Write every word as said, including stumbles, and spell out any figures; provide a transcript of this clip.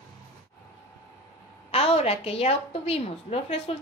Ahora que ya obtuvimos los resultados,